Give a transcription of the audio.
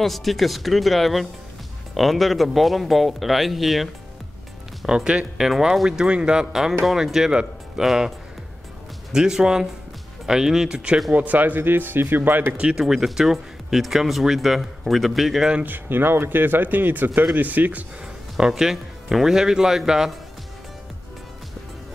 Stick a screwdriver under the bottom bolt right here. Okay, and while we're doing that, I'm gonna get this one. You need to check what size it is. If you buy the kit with the two, it comes with the big wrench. In our case, I think it's a 36. Okay, and we have it like that.